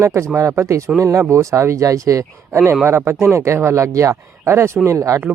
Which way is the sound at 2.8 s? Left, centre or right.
Right.